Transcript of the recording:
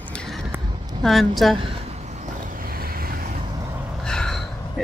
And